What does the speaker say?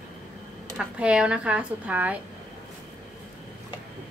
ผักแพรวนะคะ สุดท้าย